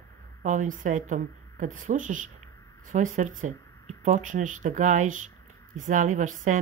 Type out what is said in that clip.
ovim svetom. Kada slušaš svoje srce i počneš da gajiš i zalivaš seme.